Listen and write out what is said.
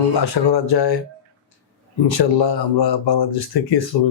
আশা করা যায় ইনশাল্লাহ আমরা বাংলাদেশ থেকে।